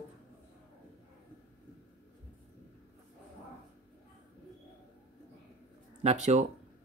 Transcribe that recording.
Đáp số.